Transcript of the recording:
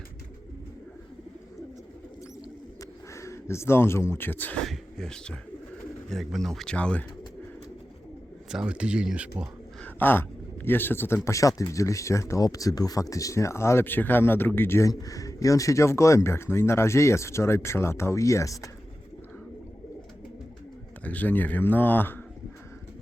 Zdążą uciec jeszcze, jak będą chciały. Cały tydzień już po... A, jeszcze co ten pasiaty widzieliście, to obcy był faktycznie, ale przyjechałem na drugi dzień i on siedział w gołębiach. No i na razie jest, wczoraj przelatał i jest. Także nie wiem, no a